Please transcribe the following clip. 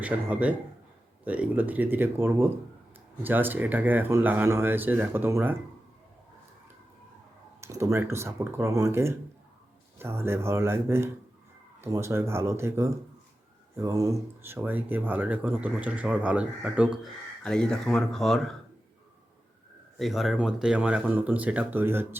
হবে। তো এগুলো ধীরে ধীরে করব। জাস্ট এটাকে এখন লাগানো হয়েছে। দেখো তোমরা একটু সাপোর্ট করো আমাকে, তাহলে ভালো লাগবে। তোমরা সবাই ভালো থেকো এবং সবাইকে ভালো রেখো। নতুন বছর সবার ভালো কাটুক। আর এই যে দেখো আমার ঘর, এই ঘরের মধ্যেই আমার এখন নতুন সেট তৈরি হচ্ছে।